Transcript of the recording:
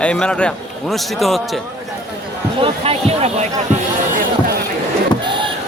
এই মেলাটা অনুষ্ঠিত হচ্ছে।